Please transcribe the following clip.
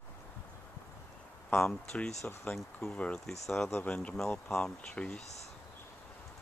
Palm trees of Vancouver. These are the windmill palm trees.